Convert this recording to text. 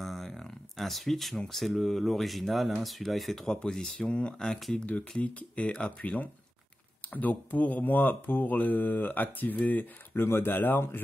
un switch, donc c'est l'original, hein. Celui-là il fait trois positions, un clic, deux clics et appui long. Donc pour moi, pour activer le mode alarme, je